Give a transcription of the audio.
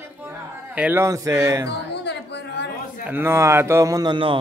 El 11. A todo el mundo le puede robar. No, a todo el mundo no.